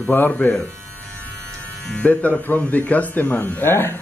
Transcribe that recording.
Barber. Better from the customer.